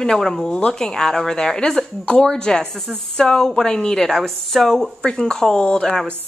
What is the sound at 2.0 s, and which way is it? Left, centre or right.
A woman's voice, centre.